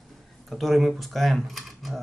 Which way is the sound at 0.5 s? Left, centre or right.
Centre.